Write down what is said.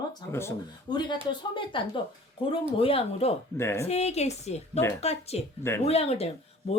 그렇습니다. 우리가 또 소매단도 그런 모양으로 네. 세 개씩 네. 똑같이 네. 모양을 대요.